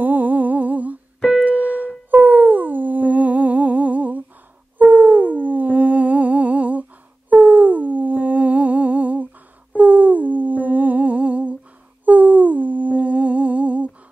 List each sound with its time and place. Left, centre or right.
0.0 s humming: right
1.4 s keyboard: right
2.0 s humming: right
4.7 s a sound: right
5.4 s humming: right
12.0 s humming: right